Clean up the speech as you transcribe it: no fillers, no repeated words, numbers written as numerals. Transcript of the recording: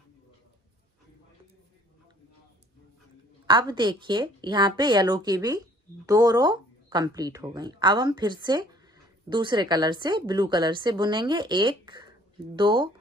अब देखिए यहाँ पे येलो की भी 2 रो कंप्लीट हो गई। अब हम फिर से दूसरे कलर से, ब्लू कलर से बुनेंगे। 1 2।